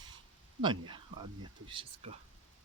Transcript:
No nie, ładnie tu wszystko.